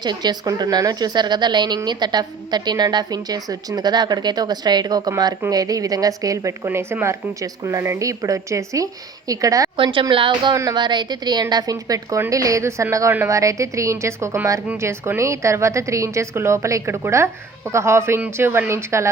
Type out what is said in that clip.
Check చేసుకుంటున్నాను. చూసారు కదా, లైనింగ్ని 13.5 ఇంచెస్ వచ్చింది కదా, అక్కడికైతే ఒక స్ట్రైట్గా ఒక మార్కింగ్ అయితే ఈ విధంగా స్కేల్ పెట్టుకునేసి మార్కింగ్ చేసుకున్నానండి. ఇప్పుడు వచ్చేసి ఇక్కడ కొంచెం లావుగా ఉన్నవారైతే 3.5 ఇంచ్ పెట్టుకోండి, లేదు సన్నగా ఉన్నవారైతే 3 ఇంచెస్కి ఒక మార్కింగ్ చేసుకొని తర్వాత 3 ఇంచెస్కి లోపల ఇక్కడ కూడా ఒక half inch 1 ఇంచ్కి అలా.